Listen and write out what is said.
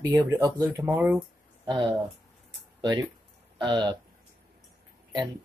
Be able to upload tomorrow. And.